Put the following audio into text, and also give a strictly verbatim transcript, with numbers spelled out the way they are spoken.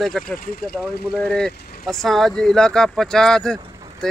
इकट्ठे, ठीक है। तो वही मुलेरे असां अज इलाका पचाद।